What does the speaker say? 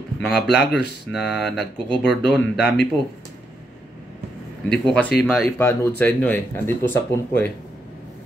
Mga vloggers na nagko-cover doon, dami po. Hindi ko kasi maipanood sa inyo eh. Andito sa phone ko eh.